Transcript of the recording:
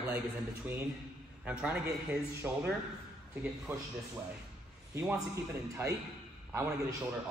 Leg is in between. I'm trying to get his shoulder to get pushed this way. He wants to keep it in tight. I want to get his shoulder.